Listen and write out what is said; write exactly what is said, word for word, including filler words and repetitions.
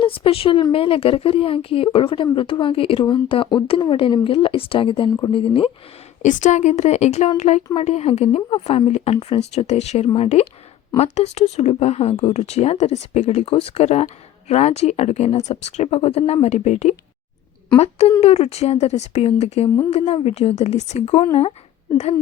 Special ಮೇಲೆ ಗರಿಗರಿಯಾಗಿ ಒಳಗಡೆ ಮೃದುವಾಗಿ ಇರುವಂಥ ಉದ್ದಿನ ವಡೆ ನಿಮಗೆಲ್ಲ ಇಷ್ಟ ಆಗಿದೆ ಅಂದ್ಕೊಂಡಿದ್ದೀನಿ. ಇಷ್ಟ ಆಗಿದ್ದರೆ ಈಗಲೇ ಒಂದು ಲೈಕ್ ಮಾಡಿ, ಹಾಗೆ ನಿಮ್ಮ family and friends ಜೊತೆ ಶೇರ್ ಮಾಡಿ. ಮತ್ತಷ್ಟು ಸುಲಭ ಹಾಗೂ ರುಚಿಯಾದ ರೆಸಿಪಿಗಳಿಗೋಸ್ಕರ ರಾಜಿ ಅಡುಗೆನ ಸಬ್ಸ್ಕ್ರೈಬ್ ಆಗೋದನ್ನು ಮರಿಬೇಡಿ. ಮತ್ತೊಂದು ರುಚಿಯಾದ ರೆಸಿಪಿಯೊಂದಿಗೆ ಮುಂದಿನ ವಿಡಿಯೋದಲ್ಲಿ ಸಿಗೋಣ. ಧನ್ಯವಾದ.